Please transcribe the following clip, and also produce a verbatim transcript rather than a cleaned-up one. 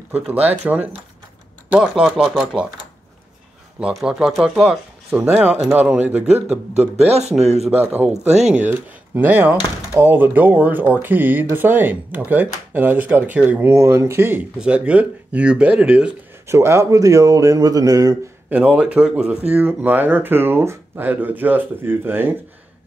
Put the latch on it. Lock, lock, lock, lock, lock. Lock, lock, lock, lock, lock. So now, and not only the good, the, the best news about the whole thing is now all the doors are keyed the same, okay? And I just gotta carry one key. Is that good? You bet it is. So out with the old, in with the new, and all it took was a few minor tools. I had to adjust a few things.